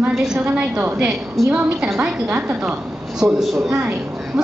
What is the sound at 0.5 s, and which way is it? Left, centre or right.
Speech, right.